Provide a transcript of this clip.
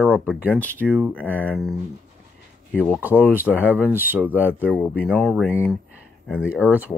Up against you, and he will close the heavens so that there will be no rain, and the earth will